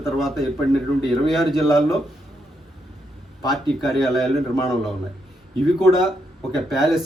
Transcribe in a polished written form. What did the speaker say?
తర్వాత ఏర్పడినటువంటి 26 జిల్లాల్లో పార్టీ కార్యాలయాలు నిర్మాణంలో ఉన్నాయి. ఇవి కూడా ఒక ప్యాలెస్.